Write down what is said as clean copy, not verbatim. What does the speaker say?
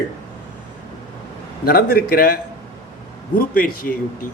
நடந்திருக்கிற குரு பயிற்சியையொட்டி.